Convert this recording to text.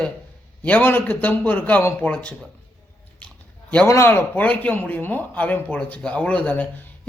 எவனுக்கு தெம்பு இருக்கோ அவன் பொழைச்சிக்க, எவனால் பொழைக்க முடியுமோ அவன் பொழைச்சிக்க, அவ்வளோதானே.